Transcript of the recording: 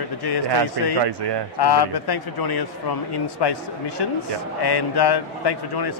At the GSTC. Yeah, it's been crazy, yeah. But thanks for joining us from In Space Missions. Yeah. And thanks for joining us.